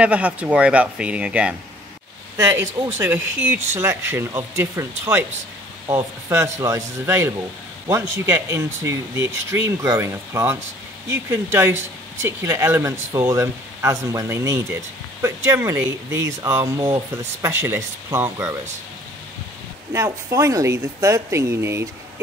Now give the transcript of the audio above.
Never have to worry about feeding again. There is also a huge selection of different types of fertilisers available. Once you get into the extreme growing of plants, you can dose particular elements for them as and when they need it. But generally, these are more for the specialist plant growers. Now, finally, the third thing you need